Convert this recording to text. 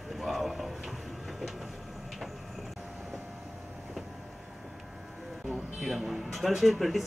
वा वा. कल से 20।